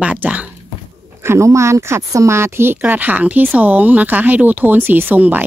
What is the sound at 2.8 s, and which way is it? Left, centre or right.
A woman's voice, right.